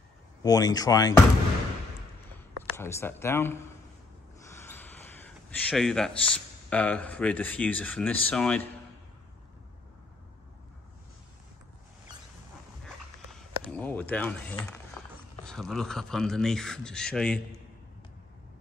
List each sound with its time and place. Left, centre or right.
0.4 s speech: centre
2.7 s speech: centre
4.5 s gasp: centre
6.3 s speech: centre
12.8 s a sound: centre
15.4 s speech: centre